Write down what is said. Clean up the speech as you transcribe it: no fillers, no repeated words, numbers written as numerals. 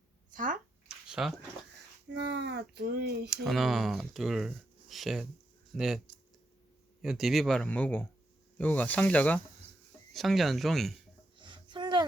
4? 4. 하나, 둘, 셋. 하나, 둘, 셋, 넷. 요 디비발은 뭐고? 요거가 상자는 종이. 상자.